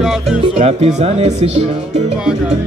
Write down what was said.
Pra pisar nesse chão.